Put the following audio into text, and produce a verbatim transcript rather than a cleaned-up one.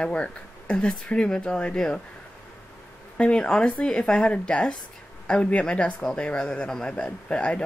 I work. And that's pretty much all I do. I mean, honestly, if I had a desk, I would be at my desk all day rather than on my bed. But I don't.